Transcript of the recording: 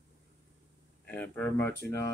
And pretty much, you know,